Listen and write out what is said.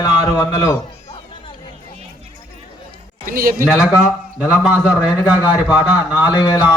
600. నెలమాస రేణుకా గారి పాట 4,000.